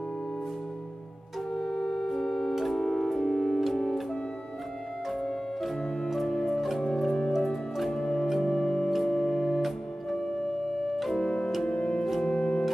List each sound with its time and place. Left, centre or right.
1.5 s organ: centre
2.8 s music: centre
5.6 s organ: centre
6.3 s music: centre
7.3 s music: centre
7.9 s music: centre
11.1 s organ: left
11.6 s music: left
12.0 s organ: centre